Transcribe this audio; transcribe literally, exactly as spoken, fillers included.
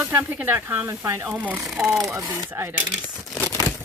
Hooked on Pickin dot com and find almost all of these items.